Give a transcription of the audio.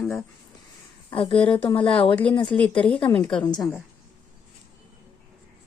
अगर तुम्हाला आवडली नसली तरीही कमेंट करून सांगा.